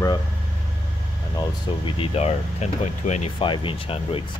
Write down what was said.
And also we did our 10.25 inch Android.